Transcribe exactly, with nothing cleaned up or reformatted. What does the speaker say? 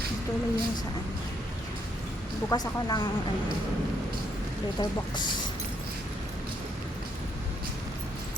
Tuloy yung sa ano. Bukas ako ng ano, litter box.